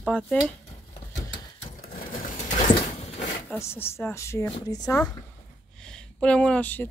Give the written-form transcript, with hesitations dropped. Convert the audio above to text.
Spate. Ca să stea și iepurița. Punem mâna și